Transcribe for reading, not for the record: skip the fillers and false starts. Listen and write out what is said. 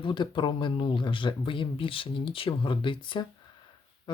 Буде про минуле вже, бо їм більше нічим гордиться.